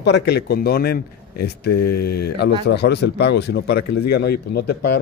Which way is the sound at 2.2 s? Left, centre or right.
Left.